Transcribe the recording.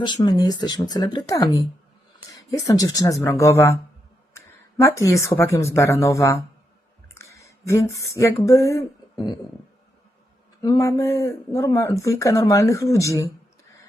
My nie jesteśmy celebrytami. Jestem dziewczyna z Mrągowa. Mati jest chłopakiem z Baranowa. Więc jakby mamy dwójkę normalnych ludzi.